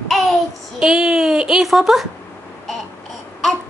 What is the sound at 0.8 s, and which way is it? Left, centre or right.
Speech, centre.